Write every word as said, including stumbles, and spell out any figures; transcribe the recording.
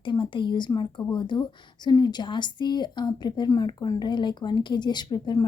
ಮತ್ತೆ ಯೂಸ್ ಮಾಡ್ಕೋಬೋದು. ಸೊ ನೀವು ಜಾಸ್ತಿ ಪ್ರಿಪೇರ್ ಮಾಡಿಕೊಂಡ್ರೆ, like one K G ಅಷ್ಟು ಪ್ರಿಪೇರ್.